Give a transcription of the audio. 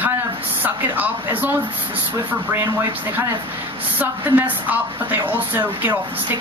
Kind of suck it up. As long as it's the Swiffer brand wipes, they kind of suck the mess up, but they also get off the sticky.